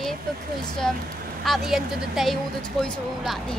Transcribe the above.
Because at the end of the day, all the toys are all at the